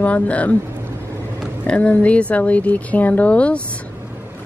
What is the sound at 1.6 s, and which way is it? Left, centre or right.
Speech, centre.